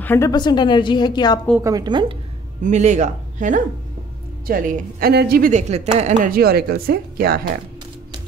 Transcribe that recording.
100% energy है कि आपको कमिटमेंट मिलेगा, है ना। चलिए एनर्जी भी देख लेते हैं, एनर्जी ऑरेकल से क्या है।